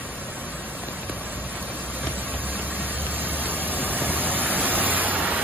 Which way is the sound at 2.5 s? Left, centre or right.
Right.